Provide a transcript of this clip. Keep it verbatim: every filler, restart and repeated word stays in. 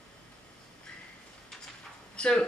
So.